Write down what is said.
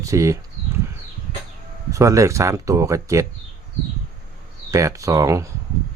4ส่วนเลข3ตัวก็782